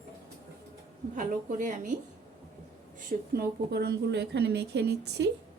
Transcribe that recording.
ভালো করে আমি শুকনো উপকরণগুলো এখানে মেখে নিচ্ছি।